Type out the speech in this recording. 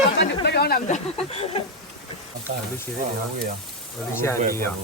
Lucia.